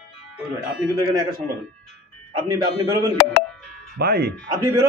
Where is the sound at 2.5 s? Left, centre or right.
Centre.